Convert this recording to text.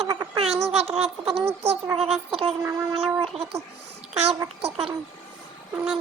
बघा पाणी गटराचं, तरी मी तेच बघत असते रोज. मामा मला ओरडते, काय बघते करून. मग.